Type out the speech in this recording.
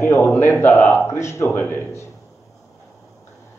অন্যের দ্বারা আকৃষ্ট হয়ে রয়েছে।